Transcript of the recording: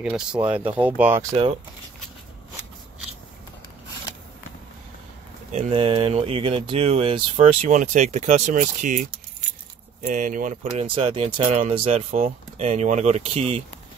You're going to slide the whole box out. And then what you're going to do is first you want to take the customer's key and you want to put it inside the antenna on the Zedfull, and you want to go to key.